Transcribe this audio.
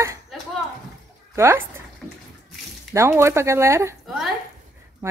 Eu gosto. Gosta? Dá um oi pra galera. Oi?